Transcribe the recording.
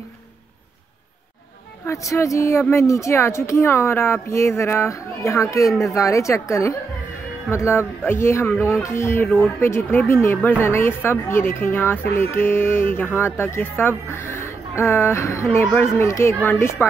अच्छा जी, अब मैं नीचे आ चुकी हूँ और आप ये ज़रा यहाँ के नज़ारे चेक करें। मतलब ये हम लोगों की रोड पे जितने भी नेबर्स हैं ना, ये सब, ये देखें यहाँ से लेके यहाँ तक ये सब नेबर्स मिलके एक वन डिश।